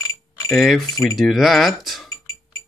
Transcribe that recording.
If we do that,